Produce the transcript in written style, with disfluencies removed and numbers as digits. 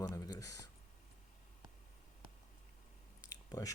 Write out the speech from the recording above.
Kullanabiliriz. Başka.